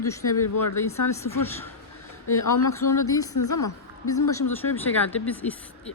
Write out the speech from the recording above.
Düşünebilir bu arada. İnsan sıfır almak zorunda değilsiniz ama bizim başımıza şöyle bir şey geldi. Biz